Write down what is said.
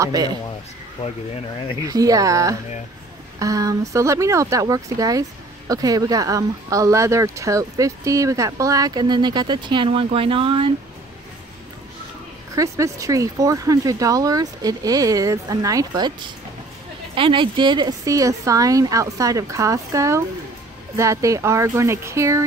And you don't want to plug it in or anything. Yeah. Down, yeah. So let me know if that works, you guys. Okay, we got a leather tote, 50. We got black, and then they got the tan one going on. Christmas tree, $400. It is a 9-foot. And I did see a sign outside of Costco that they are going to carry.